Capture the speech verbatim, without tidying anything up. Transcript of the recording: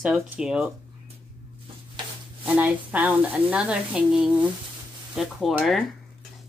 So cute. And I found another hanging decor.